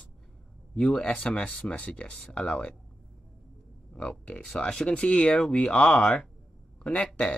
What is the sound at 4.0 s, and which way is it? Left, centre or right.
Speech, centre.